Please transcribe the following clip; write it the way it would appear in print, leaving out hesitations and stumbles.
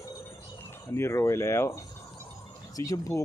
อันนี้โรยแล้ว สีชมพู